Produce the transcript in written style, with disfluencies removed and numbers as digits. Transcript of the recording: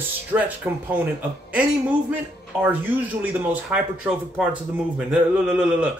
Stretch component of any movement are usually the most hypertrophic parts of the movement. Look.